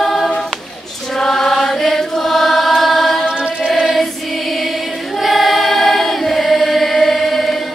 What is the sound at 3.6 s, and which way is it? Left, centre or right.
Choir, centre.